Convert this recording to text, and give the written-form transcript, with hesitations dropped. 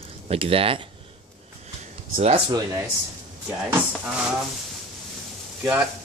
Like that. So that's really nice, guys. Got